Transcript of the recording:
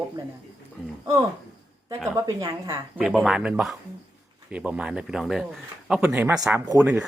บนั่นน่ะ โอ้แต่ก็บ่เป็นหยังค่ะ เจประมาณแมันบ่ เจประมาณเด้อพี่น้องเด้อเอาเพิ่นให้มาสามคู่หนึงก็